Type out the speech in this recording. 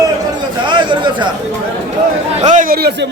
এই গরু।